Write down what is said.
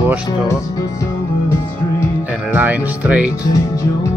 Posto and line straight.